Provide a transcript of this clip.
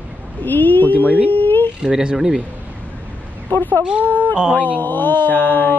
Y... Último Eevee. Debería ser un Eevee. Por favor. ¡Ay, ningún